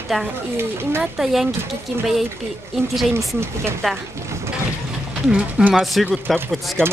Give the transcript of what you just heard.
Y imata yanki kikinpa yuyaypi Inti Raymi significakta? Mashiku tapuchishkamanta.